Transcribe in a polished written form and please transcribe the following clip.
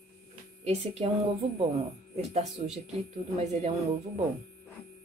Esse aqui é um ovo bom, ó. Ele tá sujo aqui e tudo, mas ele é um ovo bom.